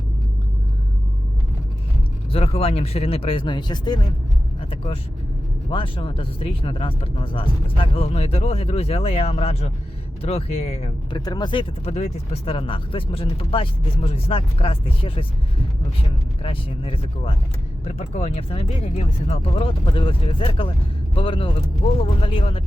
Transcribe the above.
З урахуванням ширини проїзної частини, а також вашого та зустрічного транспортного засобу. Знак головної дороги, друзі, але я вам раджу трохи притормозити та подивитись по сторонах. Хтось може не побачити, десь може знак вкрасти, ще щось. В общем, краще не ризикувати. Припарковані автомобілі, лівий сигнал повороту, подивилися в дзеркало, повернули голову наліво на